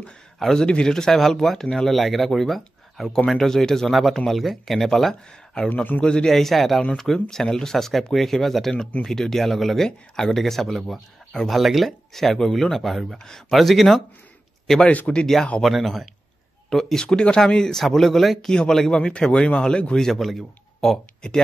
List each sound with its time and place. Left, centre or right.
0.4 s a man's voice: centre
6.0 s speech: centre
6.3 s speech: centre
14.9 s speech: left
15.6 s speech: centre
16.7 s speech: centre
20.1 s speech: centre